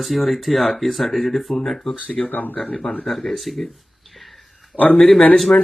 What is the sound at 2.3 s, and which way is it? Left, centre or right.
Speech, left.